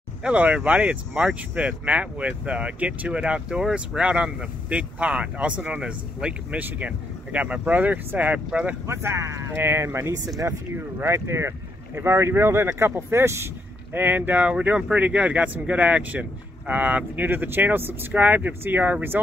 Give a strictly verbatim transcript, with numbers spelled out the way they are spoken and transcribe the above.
Hello everybody, it's March fifth. Matt with uh, Get To It Outdoors. We're out on the big pond, also known as Lake Michigan. I got my brother, say hi brother. What's up? And my niece and nephew right there. They've already reeled in a couple fish, and uh, we're doing pretty good. Got some good action. Uh, if you're new to the channel, subscribe to see our results.